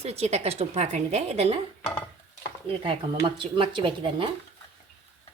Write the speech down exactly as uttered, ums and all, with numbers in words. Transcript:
ರುಚಿ ತಕ್ಕಷ್ಟು ಉಪ್ಪು ಹಾಕೊಂಡಿದೆ. ಇದನ್ನು ಇದಕ್ಕೆ ಹಾಕೊಂಬ ಮಗ್ಚಿ ಮಗ್ಚಬೇಕು ಇದನ್ನು.